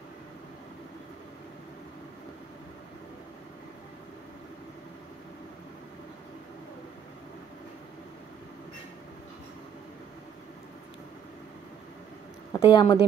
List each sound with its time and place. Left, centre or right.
12.5 s a woman's voice: centre